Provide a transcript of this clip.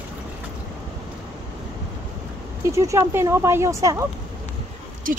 Did you jump in all by yourself? Did